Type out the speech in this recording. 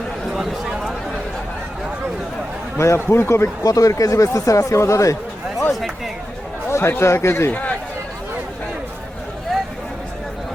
ভাইয়া, ফুলকপি কত করে কেজি বেচতেছেন আজকে বাজারে? 60 টাকা কেজি।